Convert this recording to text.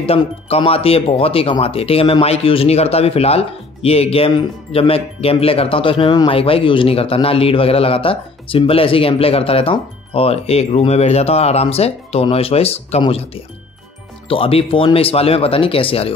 एकदम कम आती है, बहुत ही कम आती है, ठीक है। मैं माइक यूज़ नहीं करता अभी फ़िलहाल, ये गेम जब मैं गेम प्ले करता हूँ तो इसमें मैं माइक वाइक यूज़ नहीं करता, ना लीड वगैरह लगाता, सिंपल ऐसे ही गेम प्ले करता रहता हूँ और एक रूम में बैठ जाता हूँ आराम से, तो नॉइस वॉइस कम हो जाती है। तो अभी फ़ोन में इस वाले में पता नहीं कैसे आ रही।